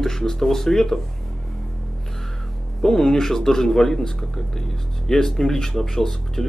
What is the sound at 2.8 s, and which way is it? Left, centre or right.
Speech, centre.